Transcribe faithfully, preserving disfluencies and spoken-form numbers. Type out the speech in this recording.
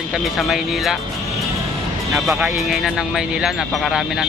Kami sa Maynila. Napakaingay na ng Maynila, napakarami ng